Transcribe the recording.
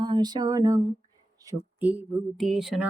শক্তিভূতে।